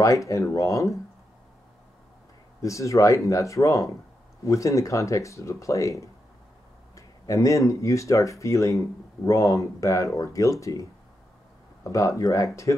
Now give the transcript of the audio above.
Right and wrong. This is right and that's wrong within the context of the playing. And then you start feeling wrong, bad, or guilty about your activity.